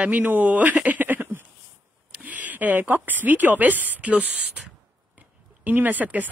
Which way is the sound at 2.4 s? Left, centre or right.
Right.